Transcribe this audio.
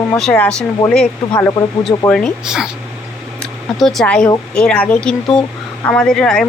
মশাই আসেন বলে একটু ভালো করে পুজো করে নিই। তো যাই হোক, এর আগে কিন্তু আমাদের।